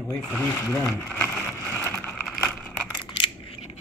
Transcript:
Wait for these to be done.